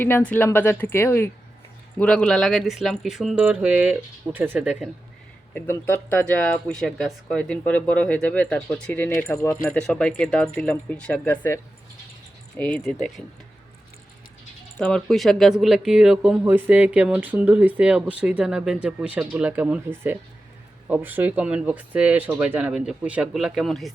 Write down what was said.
কিনে আনছিলাম বাজার থেকে, ওই গুঁড়াগুলা লাগাই দিছিলাম, কি সুন্দর হয়ে উঠেছে দেখেন, একদম তরতাজা পুঁইশাক গাছ। কয়েকদিন পরে বড় হয়ে যাবে, তারপর ছিঁড়ে নিয়ে খাবো। আপনাদের সবাইকে দাওয়াত দিলাম পুঁইশাক গাছের। এই যে দেখেন, তো আমার পুঁইশাক গাছগুলো কীরকম হয়েছে, কেমন সুন্দর হয়েছে অবশ্যই জানাবেন যে পুঁইশাকগুলো কেমন হয়েছে। অবশ্যই কমেন্ট বক্সে সবাই জানাবেন যে পুঁইশাকগুলো কেমন হয়েছে।